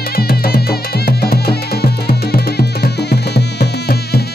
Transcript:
(no speech)